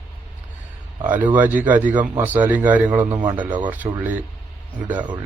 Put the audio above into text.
ആലു ബാജിക്ക് അധികം മസാലയും കാര്യങ്ങളൊന്നും വേണ്ടല്ലോ. കുറച്ച് ഉള്ളി ഇടുക. ഉള്ളി.